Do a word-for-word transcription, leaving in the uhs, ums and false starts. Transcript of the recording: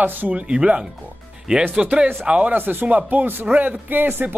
Azul y blanco. Y a estos tres ahora se suma Pulse Red, que se